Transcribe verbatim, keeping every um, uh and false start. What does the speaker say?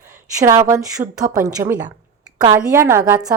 श्रावण शुद्ध पंचमीला कालिया नागाचा.